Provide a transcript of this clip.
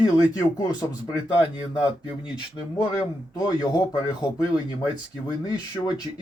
Летів курсом з Британії над Північним морем, то його перехопили німецькі винищувачі.